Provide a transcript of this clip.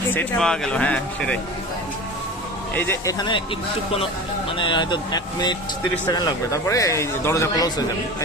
Seat পাওয়া গেল, হ্যাঁ সেটাই। এই যে এখানে একটু কোনো মানে হয়তো 1 মিনিট 30 সেকেন্ড লাগবে, তারপরে এই দরজা ক্লোজ হয়ে যাবে।